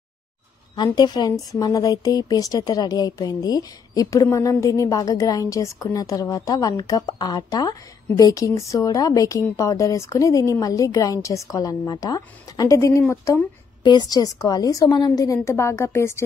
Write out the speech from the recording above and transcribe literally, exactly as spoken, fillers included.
అంతే ఫ్రెండ్స్, మనదైతే ఈ పేస్ట్ అయితే రెడీ అయిపోయింది. ఇప్పుడు మనం దీన్ని బాగా గ్రైండ్ చేసుకున్న తర్వాత one cup atta, baking soda, baking powder వేసుకుని దీన్ని మళ్ళీ గ్రైండ్ చేసుకోవాలన్నమాట. అంటే దీన్ని మొత్తం పేస్ట్ చేసుకోవాలి. సో మనం దీన్ని ఎంత బాగా పేస్ట్